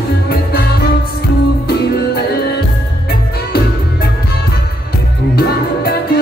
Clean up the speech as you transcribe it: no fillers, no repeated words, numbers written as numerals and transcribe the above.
Without school feeling. Running back.